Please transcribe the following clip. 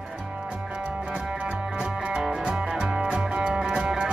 (no speech)